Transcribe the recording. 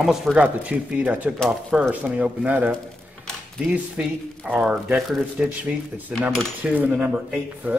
Almost forgot the 2 feet I took off first. Let me open that up. These feet are decorative stitch feet. It's the number 2 and the number 8 foot.